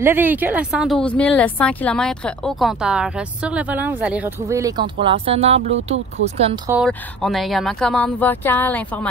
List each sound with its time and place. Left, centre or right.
0.0 s speech: centre; by 6.6 s right
6.9 s speech: centre